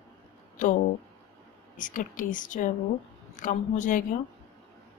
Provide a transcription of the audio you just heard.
तो इसका टेस्ट जो है वो कम हो जाएगा।